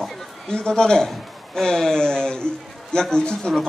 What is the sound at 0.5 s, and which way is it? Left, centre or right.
A man's voice, left.